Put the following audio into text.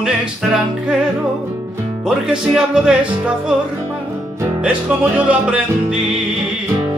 Extranjero, porque si hablo de esta forma es como yo lo aprendí.